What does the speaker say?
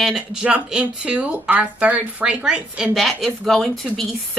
And jump into our third fragrance, and that is going to be